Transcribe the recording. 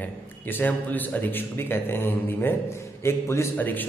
जिसे हम पुलिस अधीक्षक भी कहते हैं हिंदी में। एक पुलिस अधीक्षक।